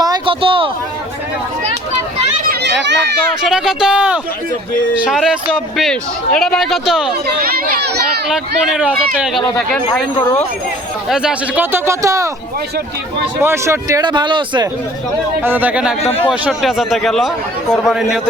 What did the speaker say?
ভাই কত? 1,10,000। এটা কত? 24.5। এটা ভাই কত? 1,15,000 টাকা গেল। দেখেন ফাইন গরু। এই যে আসে কত কত? 65। এটা ভালো আছে। আচ্ছা দেখেন একদম 65,000 টাকা গেল কোরবানির নিয়তে।